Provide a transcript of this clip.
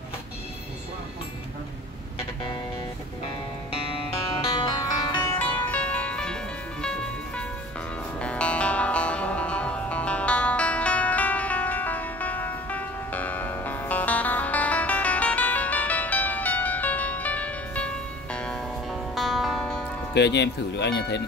Ok anh em thử cho anh thấy.